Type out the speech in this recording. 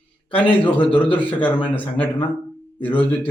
కానీ ఇది ఒక దురదృష్టకరమైన సంఘటన. ఈరోజు.